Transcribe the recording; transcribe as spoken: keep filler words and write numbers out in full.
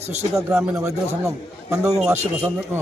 సుశ్రుత గ్రామీణ వైద్యుల సంఘం పంతొమ్మిదవ వార్షిక సంద-